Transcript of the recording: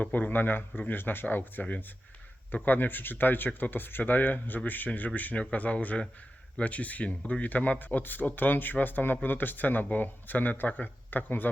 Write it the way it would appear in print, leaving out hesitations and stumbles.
Do porównania również nasza aukcja, więc dokładnie przeczytajcie, kto to sprzedaje, żeby się nie okazało, że leci z Chin. Drugi temat, odtrąci Was tam na pewno też cena, bo cenę taką.